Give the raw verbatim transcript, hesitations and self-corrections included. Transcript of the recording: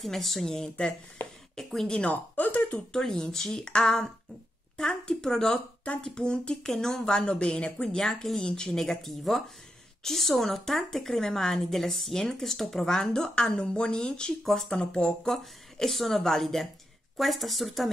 Messo niente e quindi no. Oltretutto l'INCI ha tanti prodotti, tanti punti che non vanno bene, quindi anche l'INCI è negativo. Ci sono tante creme mani della Cien che sto provando, hanno un buon INCI, costano poco e sono valide. Questa assolutamente.